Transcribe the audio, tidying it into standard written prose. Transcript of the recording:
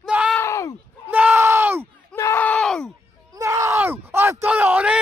No! No! No! No! I've got it on here!